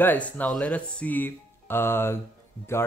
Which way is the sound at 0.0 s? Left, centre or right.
Left.